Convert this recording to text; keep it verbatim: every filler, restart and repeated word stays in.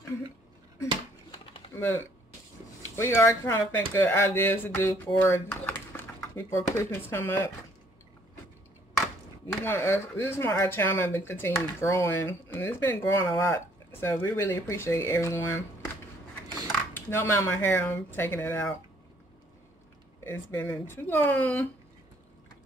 But we are trying to think of ideas to do for before Christmas come up. We want us, we just want our channel to continue growing, and it's been growing a lot. So we really appreciate everyone. Don't mind my hair, I'm taking it out. It's been in too long.